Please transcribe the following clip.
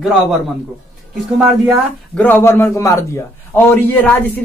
ग्रहवर्मन को। किसको मार दिया? ग्रहवर्मन को मार दिया। और ये राज्य।